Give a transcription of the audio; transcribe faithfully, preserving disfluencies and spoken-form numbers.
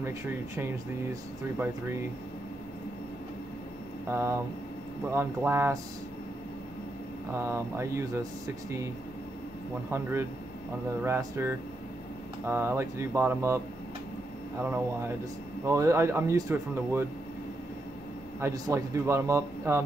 Make sure you change these three by three. Um, but on glass, um, I use a sixty one hundred on the raster. Uh, I like to do bottom up. I don't know why. I just, well, I, I'm used to it from the wood. I just like to do bottom up. Um,